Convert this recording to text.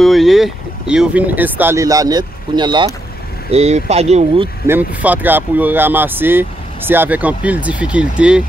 Yo ye, yo vin enstale la nèt kounya la. E pa gen wout, menm pou fatra pou yo ramase, se avèk anpil difikilte.